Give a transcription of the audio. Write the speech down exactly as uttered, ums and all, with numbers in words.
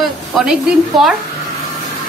অনেকদিন পর।